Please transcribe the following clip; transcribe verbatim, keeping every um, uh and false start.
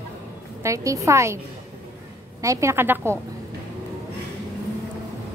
thirty-five. Na pinakadako.